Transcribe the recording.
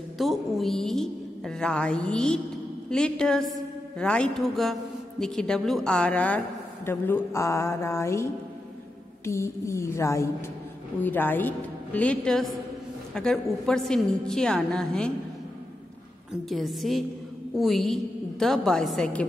तो we write letters, right होगा। देखिए WRWRITE write, we write letters. अगर ऊपर से नीचे आना है, जैसे we the bicycle.